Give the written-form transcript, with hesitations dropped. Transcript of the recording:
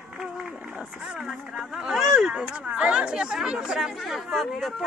Olha, Nossa Senhora. Pra mim, a foto depois.